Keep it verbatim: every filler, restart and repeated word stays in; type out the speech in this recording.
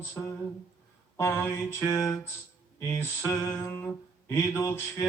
Ojciec i Syn, i Duch Święty.